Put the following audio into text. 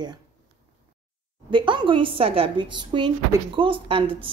The ongoing saga between the ghost and the